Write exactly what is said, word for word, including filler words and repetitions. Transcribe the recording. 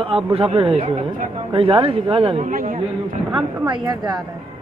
आप मुसाफिर हैं इसमें, कहीं जा रहे थे? कहाँ जा रहे हैं? हम तो मैहर जा रहे हैं।